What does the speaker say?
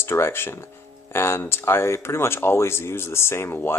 Direction. And I pretty much always use the same